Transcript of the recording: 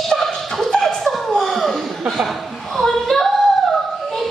Tout à son. Oh non! Mais